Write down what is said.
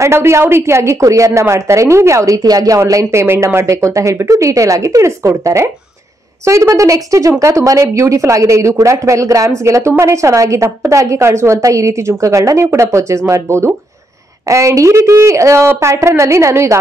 And ಅವ್ರು ಯಾವ ರೀತಿಯಾಗಿ ಕೊರಿಯರ್ ನ ಮಾಡ್ತಾರೆ, ನೀವು ಯಾವ ರೀತಿಯಾಗಿ ಆನ್ಲೈನ್ ಪೇಮೆಂಟ್ ನ ಮಾಡಬೇಕು ಅಂತ ಹೇಳ್ಬಿಟ್ಟು ಡೀಟೇಲ್ ಆಗಿ ತಿಳಿಸ್ಕೊಡ್ತಾರೆ. ಸೊ ಇದು ಬಂದು ನೆಕ್ಸ್ಟ್ ಜುಮ್ಕಾ ತುಂಬಾನೇ ಬ್ಯೂಟಿಫುಲ್ ಆಗಿದೆ. ಇದು ಕೂಡ 12 ಗ್ರಾಮ್ಸ್ಗೆಲ್ಲ ತುಂಬಾನೇ ಚೆನ್ನಾಗಿ ದಪ್ಪದಾಗಿ ಕಾಣಿಸುವಂತ ಈ ರೀತಿ ಜುಮ್ಕಾಗಳನ್ನ ನೀವು ಕೂಡ ಪರ್ಚೇಸ್ ಮಾಡಬಹುದು. ಅಂಡ್ ಈ ರೀತಿ ಪ್ಯಾಟರ್ನ್ ಅಲ್ಲಿ ನಾನು.